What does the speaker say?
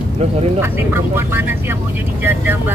Pasti perempuan mana sih yang mau jadi janda, Mbak?